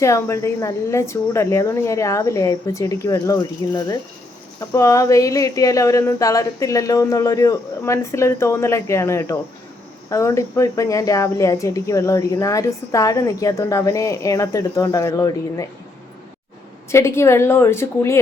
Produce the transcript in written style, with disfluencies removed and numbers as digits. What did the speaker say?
ആകുമ്പോഴത്തേക്ക് നല്ല ചൂടല്ലേ, അതുകൊണ്ട് ഞാൻ രാവിലെയാണ് ഇപ്പോൾ ചെടിക്ക് വെള്ളം ഒഴിക്കുന്നത്. അപ്പോൾ ആ വെയിൽ കിട്ടിയാൽ അവരൊന്നും തളരത്തില്ലല്ലോ എന്നുള്ളൊരു മനസ്സിലൊരു തോന്നലൊക്കെയാണ് കേട്ടോ. അതുകൊണ്ട് ഇപ്പോൾ ഞാൻ രാവിലെയാണ് ചെടിക്ക് വെള്ളം ഒഴിക്കുന്നത്. ആരൂസ് താഴെ നിൽക്കാത്തതുകൊണ്ട് അവനെ എണത്തെടുത്തോണ്ടാണ് വെള്ളം ഒഴിക്കുന്നത്. ചെടിക്ക് വെള്ളം ഒഴിച്ച് കുളി.